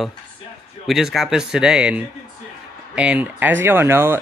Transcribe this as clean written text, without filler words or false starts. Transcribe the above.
We just got this today, and as y'all know,